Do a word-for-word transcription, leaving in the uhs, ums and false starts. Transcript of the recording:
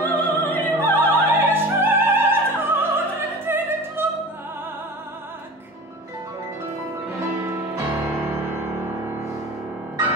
I shut out and didn't look back.